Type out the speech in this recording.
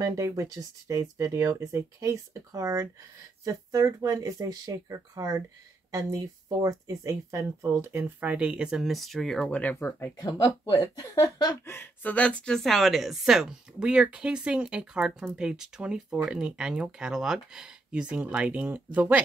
Monday, which is today's video, is a case a card. The third one is a shaker card. And the fourth is a funfold. And Friday is a mystery or whatever I come up with. So that's just how it is. So we are casing a card from page 24 in the annual catalog using Lighting the Way.